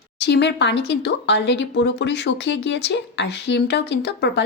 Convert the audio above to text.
শিমের পানি কিন্তু অলরেডি পুরোপুরি শুকিয়ে গিয়েছে আর শিমটাও কিন্তু প্রপারলি।